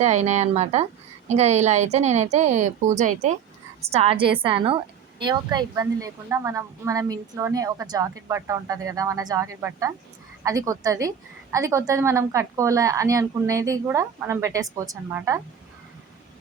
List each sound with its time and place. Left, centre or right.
0.0 s a woman's voice: right; by 15.4 s centre